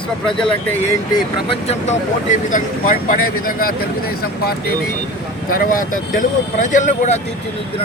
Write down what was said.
ప్రజలంటే ఏంటి, ప్రపంచంతో పోటీ విధంగా పడే విధంగా తెలుగుదేశం పార్టీని, తర్వాత తెలుగు ప్రజల్ని కూడా తీర్చిదిద్దిన.